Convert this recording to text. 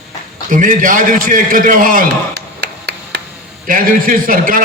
तुम्ही ज्या दिवशी एकत्र व्हाल त्या दिवशी सरकार.